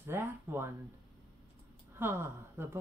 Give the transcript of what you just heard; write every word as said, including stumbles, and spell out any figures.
That one. Huh, the book.